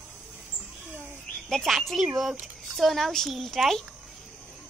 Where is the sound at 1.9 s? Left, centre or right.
Centre.